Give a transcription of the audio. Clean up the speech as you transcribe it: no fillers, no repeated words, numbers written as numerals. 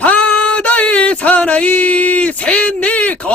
바다의 사나이 셋내.